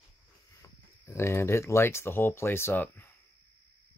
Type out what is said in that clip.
And it lights the whole place up.